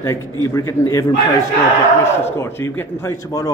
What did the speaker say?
Like you were getting Evan Price scored, Jack Mitchell scored. So you were getting points from all.